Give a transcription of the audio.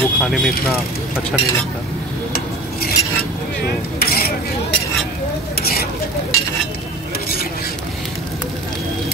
वो खाने में इतना अच्छा नहीं लगता। So.